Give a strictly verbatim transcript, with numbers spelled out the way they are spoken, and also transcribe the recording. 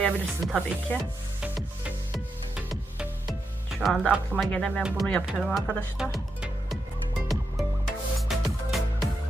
Boyayabilirsin tabii ki. Şu anda aklıma gelen ben bunu yapıyorum arkadaşlar.